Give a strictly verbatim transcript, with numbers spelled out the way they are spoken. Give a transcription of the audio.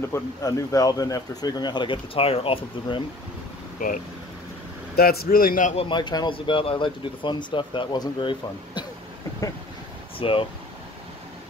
To put a new valve in after figuring out how to get the tire off of the rim, but that's really not what my channel's about. I like to do the fun stuff. That wasn't very fun. So.